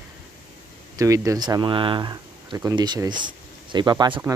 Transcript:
Tuwid doon sa mga reconditionist. So ipapasok na.